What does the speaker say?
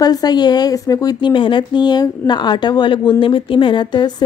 सा ये है, इसमें कोई इतनी मेहनत नहीं है, ना आटा वाले गूंदने में इतनी मेहनत है।